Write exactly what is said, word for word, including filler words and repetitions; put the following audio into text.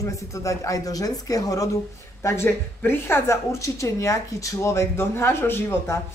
Si to dať aj do ženského rodu. Takže prichádza určite nejaký človek do nášho života.